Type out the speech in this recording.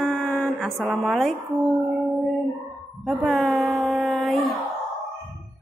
Assalamualaikum. Bye-bye.